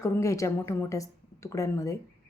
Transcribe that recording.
करून घ्यायच्या मोठ्या मोठ्या तुकड्यांमध्ये.